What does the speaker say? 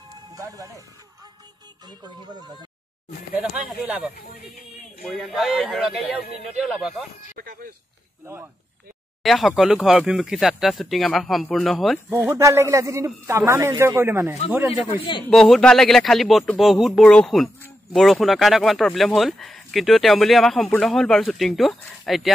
দুবাৰ দুবাৰ দেই। নহয়, সিহঁতি ওলাব। ওলাব আকৌ। এয়া সকলো ঘৰ অভিমুখী যাত্ৰা শ্বুটিং আমাৰ সম্পূৰ্ণ হ'ল। বহুত ভাল লাগিলে আজি দিনটো, তামাম এনজয় কৰিলো, মানে বহুত এনজয় কৰিছো। বহুত ভাল লাগিলে, খালি বহুত বৰষুণৰ কাৰণে অকণমান প্ৰব্লেম হ'ল, কিন্তু তেওঁ বুলি আমাৰ সম্পূৰ্ণ হ'ল বাৰু শ্বুটিংটো এতিয়া।